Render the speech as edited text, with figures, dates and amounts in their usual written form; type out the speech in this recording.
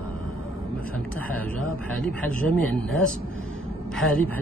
ما فهمت حتى حاجة، بحالي بحال جميع الناس، بحالي بحال.